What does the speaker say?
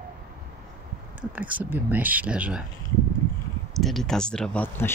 To tak sobie myślę, że wtedy ta zdrowotność.